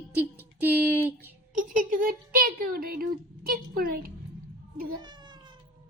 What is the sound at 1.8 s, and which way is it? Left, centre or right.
Speech, right.